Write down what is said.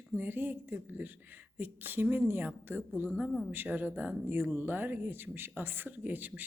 Nereye gidebilir? Ve kimin yaptığı bulunamamış, aradan yıllar geçmiş, asır geçmiş.